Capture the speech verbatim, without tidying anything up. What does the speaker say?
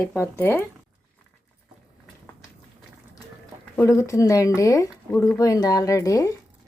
అయిపోద్ది. ఉడుకుతుందండి, ఉడికిపోయింది ఆల్రెడీ.